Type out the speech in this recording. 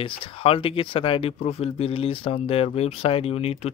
Hall tickets and ID proof will be released on their website. You need to